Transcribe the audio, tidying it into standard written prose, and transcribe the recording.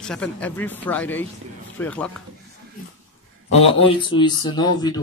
It's happened every Friday, 3 o'clock. Chwała Ojcu i Synowi,